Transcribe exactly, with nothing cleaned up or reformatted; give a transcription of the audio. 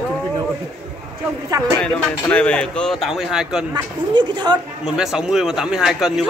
Trông cái thằng này, cái mặt thằng này về cỡ tám mươi hai cân. Mặt đúng như cái thớt. một mét sáu mươi mà tám mươi hai cân như.